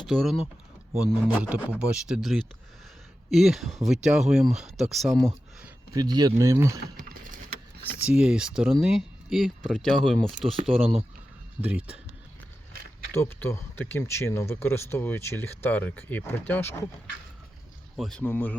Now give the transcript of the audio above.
Сторону. Вон ви можете побачити дріт. І витягуємо так само, під'єднуємо з цієї сторони і протягуємо в ту сторону дріт. Тобто, таким чином, використовуючи ліхтарик і протяжку, ось ми можемо.